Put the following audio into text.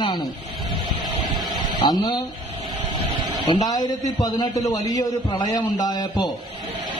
ആണ്. അന്ന് 2018 വലിയൊരു പ്രളയമുണ്ടായപ്പോ.